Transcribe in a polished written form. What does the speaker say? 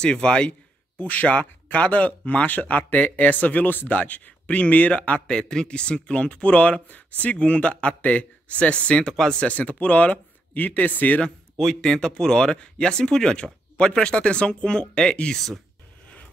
Você vai puxar cada marcha até essa velocidade. Primeira até 35 km por hora, segunda até 60, quase 60 por hora e terceira 80 por hora e assim por diante, ó. Pode prestar atenção como é isso.